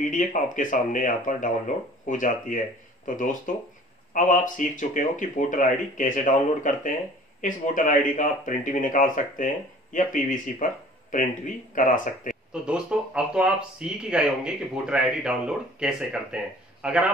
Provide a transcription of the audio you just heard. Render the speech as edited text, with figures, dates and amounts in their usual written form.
PDF आपके सामने यहाँ पर डाउनलोड हो जाती है। तो दोस्तों, अब आप सीख चुके हो कि वोटर आईडी कैसे डाउनलोड करते हैं। इस वोटर आईडी का आप प्रिंट भी निकाल सकते हैं या पीवीसी पर प्रिंट भी करा सकते हैं। तो दोस्तों, अब तो आप सीख ही गए होंगे कि voter ID download कैसे करते हैं। अगर आप